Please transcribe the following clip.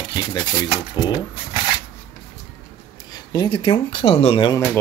Aqui, que deve ser o isopor. Gente, tem um cano, né? Um negócio.